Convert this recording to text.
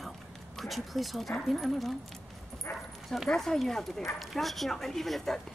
Could you please hold on? You know, am I wrong? So that's how you have to be. That, you know, and even if that.